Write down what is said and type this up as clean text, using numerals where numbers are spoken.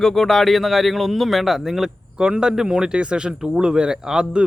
Account add ചെയ്യുന്ന കാര്യങ്ങളൊന്നും വേണ്ട. നിങ്ങൾ content monetisation tool വരെ അത്